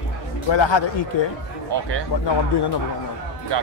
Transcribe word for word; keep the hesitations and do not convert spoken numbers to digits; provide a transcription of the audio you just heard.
Well, I had an E K. Okay. But now I'm doing another one now.